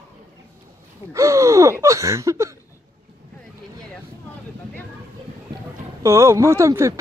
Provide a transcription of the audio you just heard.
Oh, moi, ça me fait